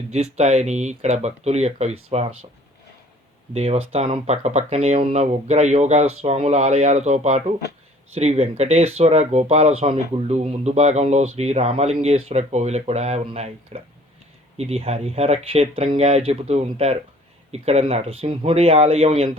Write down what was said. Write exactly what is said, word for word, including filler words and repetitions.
సిద్ధిస్తాయని ఇక్కడ భక్తుల యొక్క విశ్వాసం. దేవస్థానం పక్కపక్కనే ఉన్న ఉగ్ర యోగా స్వాముల ఆలయాలతో పాటు శ్రీ వెంకటేశ్వర గోపాలస్వామి గుళ్ళు, ముందు భాగంలో శ్రీ రామలింగేశ్వర కోవిల కూడా ఉన్నాయి ఇక్కడ. ఇది హరిహర క్షేత్రంగా చెబుతూ ఉంటారు. ఇక్కడ నరసింహుడి ఆలయం ఎంత.